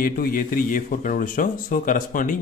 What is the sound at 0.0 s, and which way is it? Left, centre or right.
Speech, left.